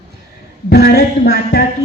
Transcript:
ભારત માતા કી.